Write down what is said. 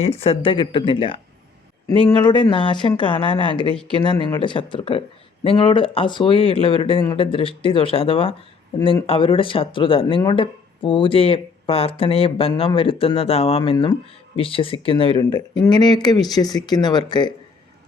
ശ്രദ്ധ കിട്ടുന്നില്ല. നിങ്ങളുടെ നാശം കാണാൻ ആഗ്രഹിക്കുന്ന നിങ്ങളുടെ ശത്രുക്കൾ, നിങ്ങളോട് അസൂയയുള്ളവരുടെ നിങ്ങളുടെ ദൃഷ്ടിദോഷം അഥവാ അവരുടെ ശത്രുത നിങ്ങളുടെ പൂജയെ പ്രാർത്ഥനയെ ഭംഗം വരുത്തുന്നതാവാമെന്നും വിശ്വസിക്കുന്നവരുണ്ട്. ഇങ്ങനെയൊക്കെ വിശ്വസിക്കുന്നവർക്ക്.